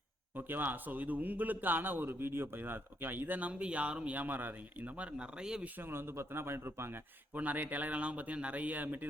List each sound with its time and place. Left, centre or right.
0.3 s a man's voice: right
3.5 s speech: right
5.6 s a man's voice: right
5.9 s a man's voice: right
7.3 s a man's voice: right